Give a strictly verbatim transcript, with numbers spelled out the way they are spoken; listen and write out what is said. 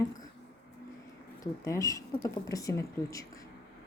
Тут теж, ну, то попросимо ключик.